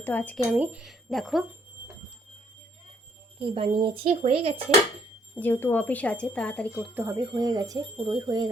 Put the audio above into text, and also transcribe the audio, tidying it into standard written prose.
তো আজকে আমি দেখো কি বানিয়েছি, হয়ে গেছে, যেহেতু অফিস আছে তাড়াতাড়ি করতে হবে, হয়ে গেছে, পুরোই হয়ে।